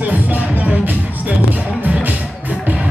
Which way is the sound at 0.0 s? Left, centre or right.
Right.